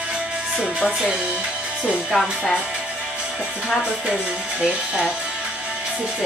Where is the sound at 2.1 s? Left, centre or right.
Centre.